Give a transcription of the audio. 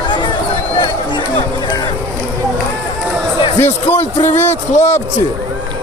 Фізкульт, привіт, хлопці!